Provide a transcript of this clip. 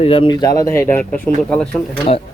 আমি জ্বালা দেখাই, এটা একটা সুন্দর কালেকশন। এখন।